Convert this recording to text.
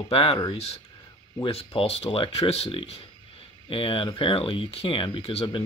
Batteries with pulsed electricity. And apparently you can, because I've been